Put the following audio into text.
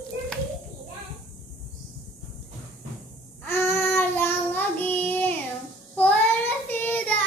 Alang aging,